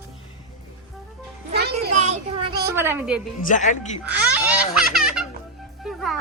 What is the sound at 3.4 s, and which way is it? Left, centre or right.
Speech, left.